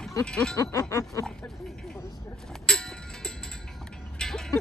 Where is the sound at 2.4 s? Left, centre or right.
Centre.